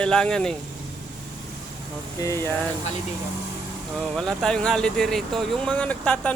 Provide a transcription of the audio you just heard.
Kailangan eh. Okay, yan. Holiday ka. Oh, wala tayong holiday rito. Yung mga nagtatanong.